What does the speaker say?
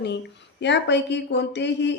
यापैकी कोणतेही.